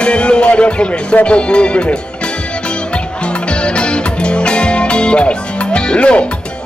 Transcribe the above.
Lower there for me, so I go groove with him. Bas. Low.